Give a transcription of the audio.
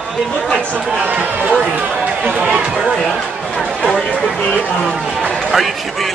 They look like something out of an aquarium. You could be aquarium, or you could be Or you could be.